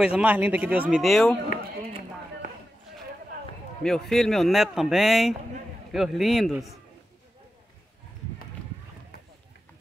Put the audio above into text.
Coisa mais linda que Deus me deu. Meu filho, meu neto também. Meus lindos.